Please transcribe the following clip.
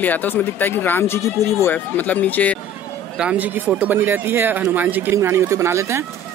आता है, उसमें दिखता है कि राम जी की पूरी वो है, मतलब नीचे राम जी की फ़ोटो बनी रहती है, हनुमान जी की बनानी होती है बना लेते हैं।